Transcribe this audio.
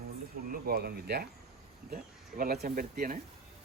മുകളിൽ full bougainvillea. ഇത് വെള്ളച്ചെമ്പരത്തിയാണ്.